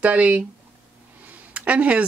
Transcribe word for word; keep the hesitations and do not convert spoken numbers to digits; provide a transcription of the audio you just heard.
Study, and his